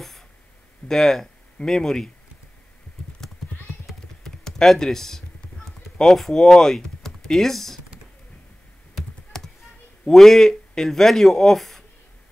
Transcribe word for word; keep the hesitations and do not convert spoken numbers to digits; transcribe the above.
The memory address of y is، وال value of.